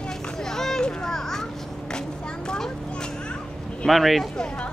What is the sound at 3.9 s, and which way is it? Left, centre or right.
Speech, centre.